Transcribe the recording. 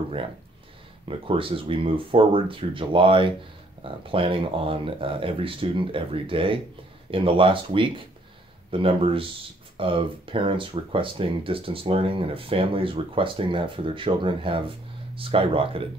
Program. And of course, as we move forward through July, planning on every student every day. In the last week, the numbers of parents requesting distance learning and of families requesting that for their children have skyrocketed.